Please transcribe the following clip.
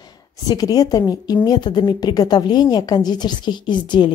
секретами и методами приготовления кондитерских изделий.